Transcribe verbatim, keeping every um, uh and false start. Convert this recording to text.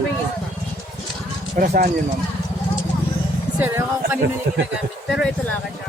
May isa pa. Para saan yun, ma'am? Sir, ewan ko kung kanino niya ginagamit. Pero ito lakad siya.